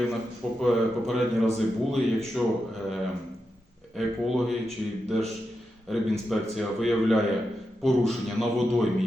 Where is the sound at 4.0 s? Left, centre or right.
Centre.